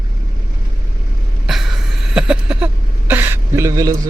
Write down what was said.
Belum, belum.